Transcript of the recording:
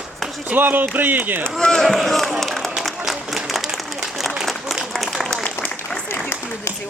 Слава Україні! Підписують їх люди ці.